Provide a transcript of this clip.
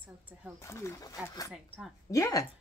To help you at the same time. Yeah.